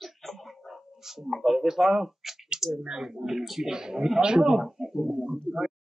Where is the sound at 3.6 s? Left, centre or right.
Right.